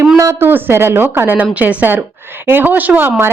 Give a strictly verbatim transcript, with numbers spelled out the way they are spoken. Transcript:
తిమ్నాతు సెరలో ఖననం చేశారు. యెహోషువ.